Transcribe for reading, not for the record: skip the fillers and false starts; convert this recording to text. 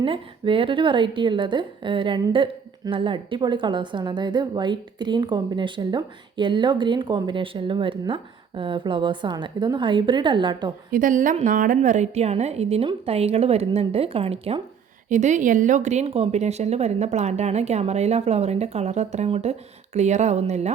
പിന്നെ വേറൊരു വെറൈറ്റി ഉള്ളത് രണ്ട് നല്ല അടിപൊളി കളേഴ്സാണ്. അതായത് വൈറ്റ് ഗ്രീൻ കോമ്പിനേഷനിലും യെല്ലോ ഗ്രീൻ കോമ്പിനേഷനിലും വരുന്ന ഫ്ലവേഴ്സാണ്. ഇതൊന്നും ഹൈബ്രിഡ് അല്ല കേട്ടോ, ഇതെല്ലാം നാടൻ വെറൈറ്റിയാണ്. ഇതിനും തൈകൾ വരുന്നുണ്ട്, കാണിക്കാം. ഇത് യെല്ലോ ഗ്രീൻ കോമ്പിനേഷനിൽ വരുന്ന പ്ലാന്റാണ്. ക്യാമറയിൽ ആ ഫ്ലവറിന്റെ കളർ അത്ര അങ്ങോട്ട് ക്ലിയർ ആവുന്നില്ല.